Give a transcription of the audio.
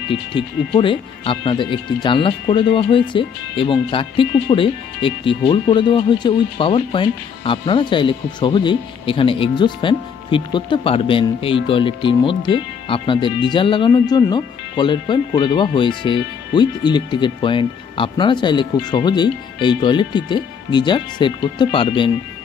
ঠিক উপরে আপনাদের একটি জানলা করে দেওয়া হয়েছে এবং তার ঠিক উপরে একটি হোল করে দেওয়া হয়েছে with power point. আপনারা চাইলে খুব সহজেই এখানে exhaust fan fit করতে পারবেন। এই টয়লেটটির মধ্যে আপনাদের গিজার লাগানোর জন্য কলের পয়েন্ট করে দেওয়া হয়েছে উইথ ইলেকট্রিকের পয়েন্ট। আপনারা চাইলে খুব সহজেই এই টয়লেটটিতে গিজার সেট করতে পারবেন।